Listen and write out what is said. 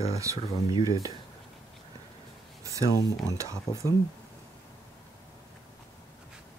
Sort of a muted film on top of them.